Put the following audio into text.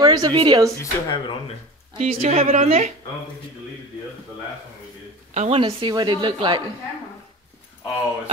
Where's the videos? You still have it on there. Do you still have it on there? I don't think you deleted the last one we did. I want to see what it looked like. No, it's on the camera. Oh, it's